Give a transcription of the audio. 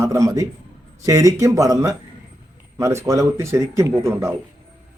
മാത്രം മതി. ശരിക്കും പടർന്ന് നല്ല കൊലകുത്തി ശരിക്കും പൂക്കളുണ്ടാവും.